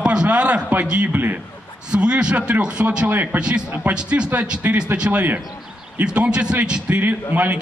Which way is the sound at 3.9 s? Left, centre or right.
Centre.